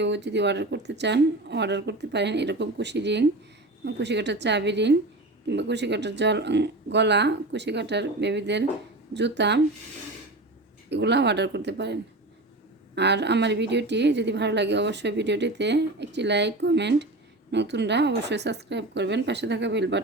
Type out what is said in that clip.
যদি অর্ডার করতে চান, অর্ডার করতে পারেন। এরকম কুশি রিং, কুশি কাটার চাবি রিং কিংবা কুশি কাটার জল গলা, কুশি কাটার বেবিদের জুতা, এগুলো অর্ডার করতে পারেন। আর আমার ভিডিওটি যদি ভালো লাগে, অবশ্যই ভিডিওটিতে একটি লাইক, কমেন্ট, নতুনরা অবশ্যই সাবস্ক্রাইব করবেন, পাশে থাকা বেল।